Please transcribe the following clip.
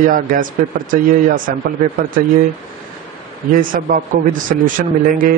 या gas paper चाहिए या सैंपल पेपर चाहिए, ये सब आपको विद सोल्यूशन मिलेंगे।